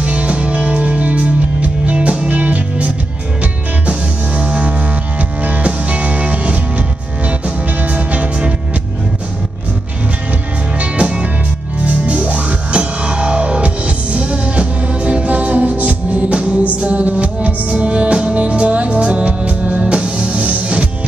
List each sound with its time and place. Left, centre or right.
0.0 s music: right
4.4 s music: right
10.8 s music: right